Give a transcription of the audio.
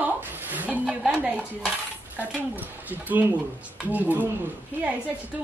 In Uganda it is katunguru. Kitunguru. Kitunguru. Here I say.